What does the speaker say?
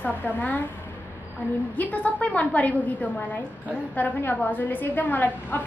शब्दमा। अनि गीत त सबै मन परेको गीत हो मलाई, होइन, तर पनि अब हजुरले चाहिँ एकदम मलाई।